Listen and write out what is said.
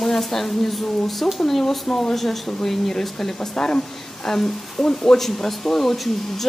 Мы оставим внизу ссылку на него снова же, чтобы вы не рыскали по старым. Он очень простой, очень бюджетный.